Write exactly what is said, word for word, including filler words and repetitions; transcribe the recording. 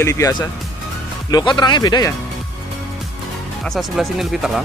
Biasa. Loh, kok terangnya beda ya? Asa sebelah sini lebih terang.